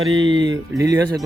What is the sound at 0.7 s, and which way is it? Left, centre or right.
Speech, centre.